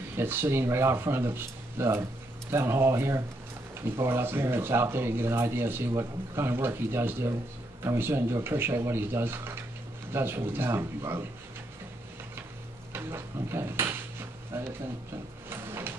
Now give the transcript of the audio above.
It's sitting right out front of the town hall here. He brought it up here, it's out there, you can get an idea, see what kind of work he does do. And we certainly do appreciate what he does for the town. Okay. That it then?